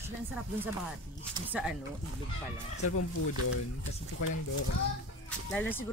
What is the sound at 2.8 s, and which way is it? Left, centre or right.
Speech, left.